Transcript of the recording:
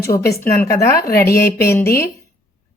చూపిస్తున్నాను కదా, రెడీ అయిపోయింది.